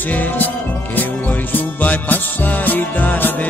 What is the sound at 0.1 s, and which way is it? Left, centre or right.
Music, left.